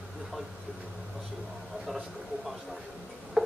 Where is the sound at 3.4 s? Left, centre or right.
Centre.